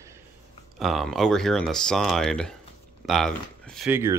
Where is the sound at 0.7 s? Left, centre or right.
Centre.